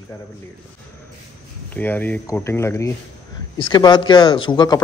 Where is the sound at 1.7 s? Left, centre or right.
Centre.